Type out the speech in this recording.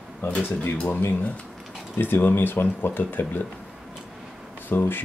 Now there's a deworming. This deworming is 1/4 tablet. So she